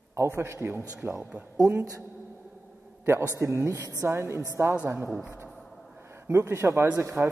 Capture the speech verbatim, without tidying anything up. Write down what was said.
Auferstehungsglaube und der aus dem Nichtsein ins Dasein ruft. Möglicherweise greift